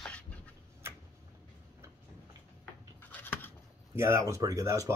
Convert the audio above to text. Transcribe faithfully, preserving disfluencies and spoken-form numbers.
Yeah, that one's pretty good. That was probably